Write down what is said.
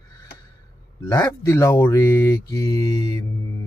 ལའིཕ་འདི་ལབ་དགོས་རེད་ཀི།